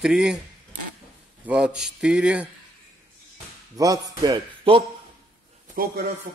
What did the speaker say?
3, 24, 25. Стоп. Сколько раз?